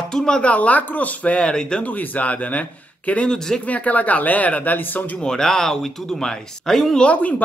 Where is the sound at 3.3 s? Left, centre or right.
Centre.